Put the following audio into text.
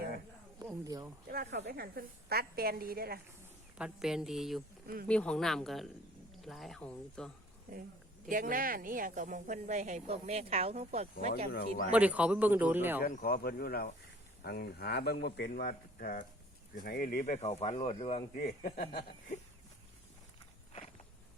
องค์เดียว แต่ว่าเขาไปหันเพิ่นปัดแปลนดีได้อล่ะ ปัดแปลนดีอยู่ มีห้องน้ำก็หลายห้องอยู่ตัว เออเลี้ยงหน้านี่อย่างก็มองเพิ่นไว้ให้พวกแม่ขาวของพวกมาจำศีล บ่ได้ขอไปเบิ่งโดนแล้ว เชิญขอเพิ่นอยู่แล้วอังหาเบิ่งบ่เป็นว่าถ้าสิให้อีหลีไปเข้าฝันโลดหรือว่าจั่งซี้